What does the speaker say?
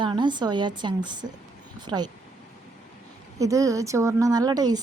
ഇതാണ് soya chunks fry. ഇത് ചോറിന് നല്ല ടേസ്റ്റ്.